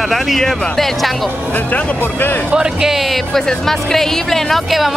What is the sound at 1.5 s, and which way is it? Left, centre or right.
Speech, left.